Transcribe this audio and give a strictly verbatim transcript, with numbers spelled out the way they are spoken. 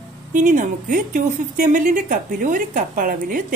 ഇനി നമുക്ക് to fifty M എല്ലിന്റെ കപ്പിൽ ഒരു കപ്പ് അളവിൽ.